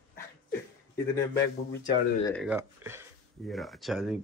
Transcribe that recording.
इतने मैकबुक भी चार्ज हो जाएगा। ये रहा चार्जिंग।